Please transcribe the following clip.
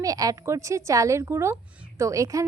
আমি অ্যাড করছি চালের গুঁড়ো। তো এখানে।